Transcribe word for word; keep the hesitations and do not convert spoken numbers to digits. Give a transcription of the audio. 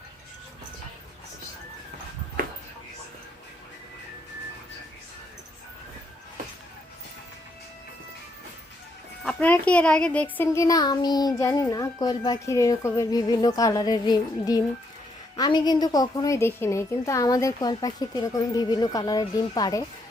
আপনারা কি এর আগে দেখছেন কি না আমি জানি না, কোয়েল পাখির এরকমের বিভিন্ন কালারের ডিম আমি কিন্তু কখনোই দেখি নাই। কিন্তু আমাদের কোয়েল পাখিতে এরকম বিভিন্ন কালারের ডিম পারে।